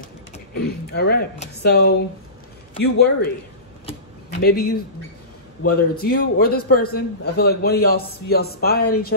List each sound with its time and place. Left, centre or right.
0.0 s speech: left
4.4 s a man's voice: left